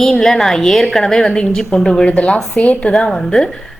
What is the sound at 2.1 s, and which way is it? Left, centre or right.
Speech, left.